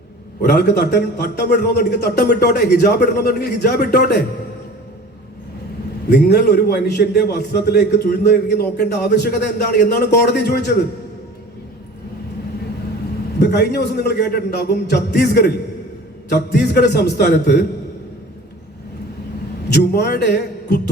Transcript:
ഒരാൾക്ക് തട്ടം ഇടണമെന്നുണ്ടെങ്കിൽ തട്ടം ഇട്ടോട്ടെ, ഹിജാബ് ഇടണമെന്നുണ്ടെങ്കിൽ ഹിജാബ് ഇട്ടോട്ടെ. നിങ്ങൾ ഒരു മനുഷ്യന്റെ വസ്ത്രത്തിലേക്ക് ചുഴിന്നിറങ്ങി നോക്കേണ്ട ആവശ്യകത എന്താണ് എന്നാണ് കോടതി ചോദിച്ചത്. ഇപ്പൊ കഴിഞ്ഞ ദിവസം നിങ്ങൾ കേട്ടിട്ടുണ്ടാകും, ഛത്തീസ്ഗഡ് സംസ്ഥാനത്ത് ജുമായുടെ.